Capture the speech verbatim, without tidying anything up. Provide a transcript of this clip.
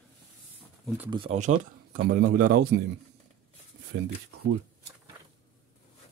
Und so wie es ausschaut, kann man den auch wieder rausnehmen. Finde ich cool.